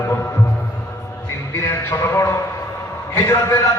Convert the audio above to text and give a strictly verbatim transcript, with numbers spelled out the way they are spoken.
তিন দিনের ছোট বড় হিজরতের।